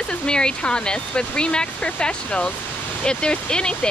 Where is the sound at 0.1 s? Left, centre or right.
Left.